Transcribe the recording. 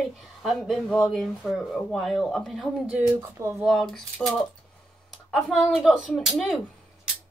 I haven't been vlogging for a while. I've been hoping to do a couple of vlogs, but I finally got something new.